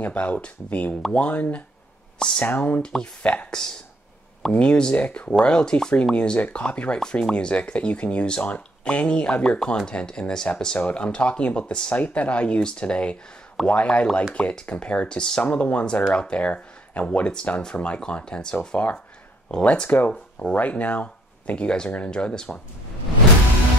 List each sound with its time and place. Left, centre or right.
0.0 s speech: left
2.1 s speech: centre
2.4 s speech: left
5.0 s speech: left
5.3 s speech: centre